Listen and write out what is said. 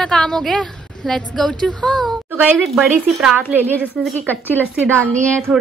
काम हो गया, let's go to home. तो गाइस एक बड़ी सी परात ले ली है जिसमें से कि कच्ची लस्सी डालनी है, थोड़ी।